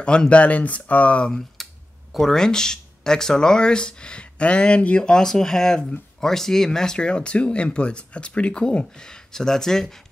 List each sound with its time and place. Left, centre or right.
0.0 s speech: centre
1.6 s a sound: centre
2.1 s speech: centre